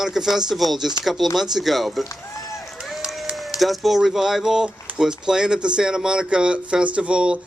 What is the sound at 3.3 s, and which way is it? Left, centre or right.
Speech, centre.